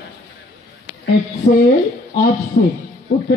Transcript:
Exhale, opposite.